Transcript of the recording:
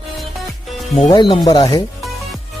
Mobile number आहे.